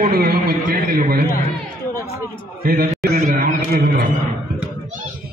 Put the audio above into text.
கொஞ்சம் பின்னாடி தள்ளி உட்காரு. ஏய் தம்பி, அவனை தள்ளி சொல்றான்.